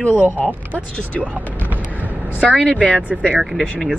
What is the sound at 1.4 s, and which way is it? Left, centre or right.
Basketball bounce, right.